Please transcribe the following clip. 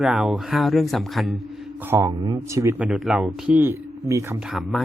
ราว 5 เรื่องสำคัญของชีวิตมนุษย์เราที่มีคำถามมาก